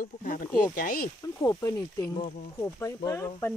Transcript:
ผู้ขามันเอะใจ มันโขบไปนี่เต็ง บ่ บ่ โขบไป บ่ บ่ ปาน